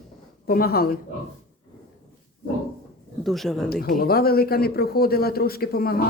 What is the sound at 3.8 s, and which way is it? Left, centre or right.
Speech, left.